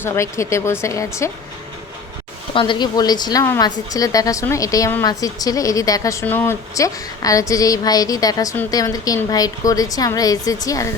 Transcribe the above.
সবাই খেতে বসে গেছে। তোমাদেরকে বলেছিলাম আমার মাসির ছেলে দেখাশোনা, এটাই আমার মাসির ছেলে, এরই দেখাশুনো হচ্ছে। আর হচ্ছে যে এই ভাইয়েরই দেখাশোনাতে আমাদেরকে ইনভাইট করেছে, আমরা এসেছি। আর।